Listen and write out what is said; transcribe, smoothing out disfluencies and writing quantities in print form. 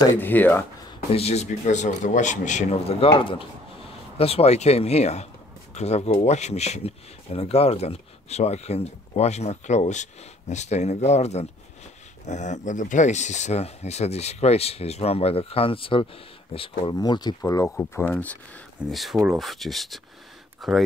Stayed here is just because of the washing machine of the garden. That's why I came here, because I've got a washing machine in a garden, so I can wash my clothes and stay in the garden. But the place is a disgrace. It's run by the council. It's called multiple occupants, and it's full of just crazy.